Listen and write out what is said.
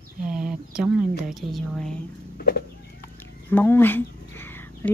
Chống lên được thì rồi mong.